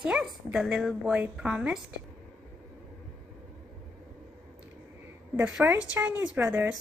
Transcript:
Yes, the little boy promised. The first Chinese brother